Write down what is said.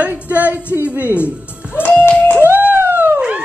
Great Day TV. Woo!